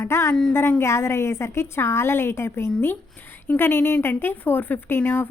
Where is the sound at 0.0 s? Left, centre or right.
Left.